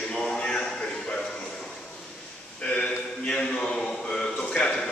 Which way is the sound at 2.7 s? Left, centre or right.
Left.